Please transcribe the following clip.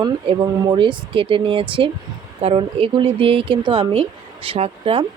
এবং মরিচ কেটে নিয়েছি, কারণ এগুলি দিয়েই কিন্তু আমি শাকটা।